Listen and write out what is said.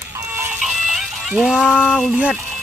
Wow, lihat.